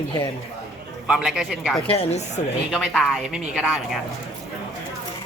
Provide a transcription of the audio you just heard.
แทน ความแรกก็เช่นกัน แต่แค่อันนี้สวย มีก็ไม่ตายไม่มีก็ได้เหมือนกัน